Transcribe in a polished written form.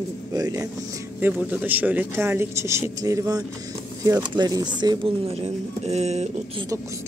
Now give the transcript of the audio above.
Böyle. Ve burada da şöyle terlik çeşitleri var. Fiyatları ise bunların 39.